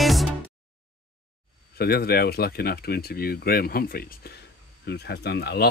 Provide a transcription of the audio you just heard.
So the other day I was lucky enough to interview Graham Humphreys, who has done a lot.